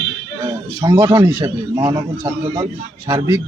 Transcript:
সংগঠন হিসেবে মহানগর ছাত্রদল সার্বিক।